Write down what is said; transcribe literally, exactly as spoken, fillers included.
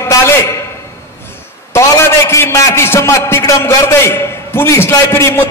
तलदेखि माथिसम्म तिकडम गर्दै पुलिसलाई पनि।